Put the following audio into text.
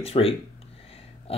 3.